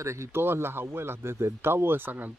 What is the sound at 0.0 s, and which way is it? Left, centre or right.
Speech, right.